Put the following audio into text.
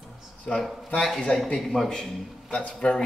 So that is a big motion. That's very